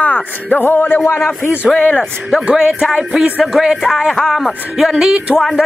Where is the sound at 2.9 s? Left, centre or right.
Centre.